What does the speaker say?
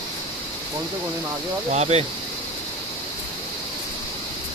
कौन से कोने में? आगे वाले? वहाँ पे।